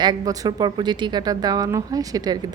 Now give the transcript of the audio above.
1 বছর পর পর যে টিকাটা দেওয়ানো হয় সেটা আর কি।